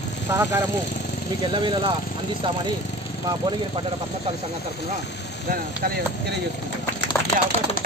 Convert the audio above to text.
సహకారము మీకు ఎల్లవేళలా అందిస్తామని మా భువనగిరి పట్టణ పద్మశాలి సంఘం తరఫున తెలియజేసుకుంటున్నాం. ఈ అవకాశం.